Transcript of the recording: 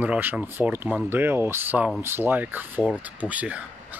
Russian Ford Mondeo sounds like Ford Pussy.